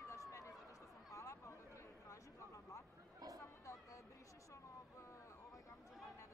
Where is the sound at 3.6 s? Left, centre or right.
Left.